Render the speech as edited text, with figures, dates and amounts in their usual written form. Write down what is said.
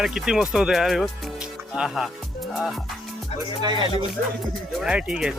अरे, किती मस्त होतं यार हे बघ. आहा आहा. काय, ठीक आहे.